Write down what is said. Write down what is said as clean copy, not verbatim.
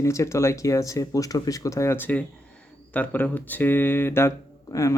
নিচের তলায় কী আছে, পোস্ট অফিস কোথায় আছে, তারপরে হচ্ছে ডাক।